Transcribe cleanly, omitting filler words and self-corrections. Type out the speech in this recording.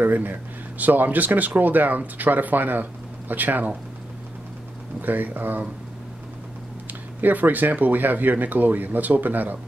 Are in there. So I'm just going to scroll down to try to find a channel. Okay. Here, for example, we have here Nickelodeon. Let's open that up.